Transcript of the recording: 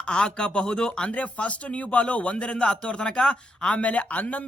ಹಾಕಬಹುದು. ಅಂದ್ರೆ first new ball 1ರಿಂದ 10 over ತನಕ, ಆಮೇಲೆ 11.